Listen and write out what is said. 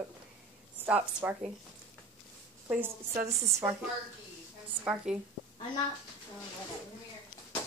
Stop, Sparky. Please. So this is Sparky. Sparky. I'm not. Come here.